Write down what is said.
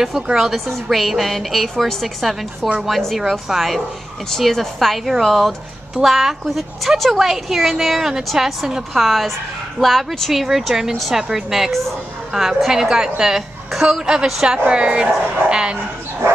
Beautiful girl. This is Raven, A4674105, and she is a 5-year-old black with a touch of white here and there on the chest and the paws, Lab Retriever German Shepherd mix. Kind of got the coat of a shepherd and